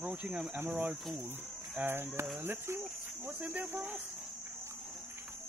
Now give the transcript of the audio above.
Approaching an emerald pool, and let's see what's in there for us.